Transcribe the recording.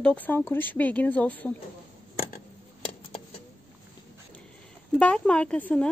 90 kuruş, bilginiz olsun. Berk markasının